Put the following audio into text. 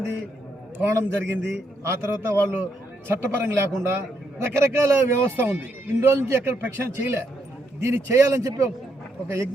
కొనడం జరిగింది. ఆ తర్వాత వాళ్ళు చట్టపరంగా లేకుండా రకరకాల వ్యవస్థ ఉంది. ఇన్ని రోజుల నుంచి ఎక్కడ ప్రక్షాళన చేయలే. దీన్ని చేయాలని చెప్పి ఒక.